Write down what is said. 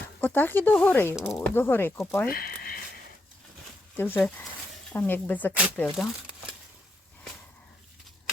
Отак і догори копай. Ти вже там якби закріпив, да?